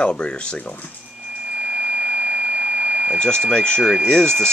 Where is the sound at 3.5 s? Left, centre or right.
Centre.